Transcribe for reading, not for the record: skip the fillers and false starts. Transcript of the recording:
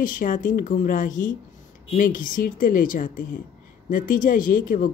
शयातीन गुमराही में घसीटते ले जाते हैं। नतीजा ये कि वो।